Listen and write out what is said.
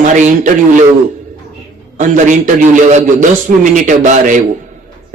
મારે ઇન્ટરવ્યુ લેવું, અંદર ઇન્ટરવ્યુ લેવા ગયો, 10મી મિનિટે બહાર આવ્યો.